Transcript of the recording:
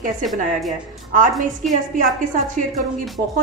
कैसे बनाया गया है। आज मैं इसकी रेसिपी आपके साथ शेयर करूंगी। बहुत।